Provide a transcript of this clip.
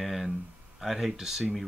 And I'd hate to see me